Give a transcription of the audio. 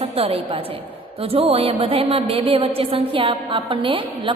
17 આપ્યા છે. તો જુઓ, અહીંયા બધાયમાં બે બે વચ્ચે સંખ્યા આપણને.